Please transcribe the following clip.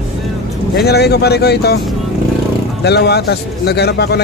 Yan nilagay ko pare ko ito. Dalawa, tas naghanap ako ng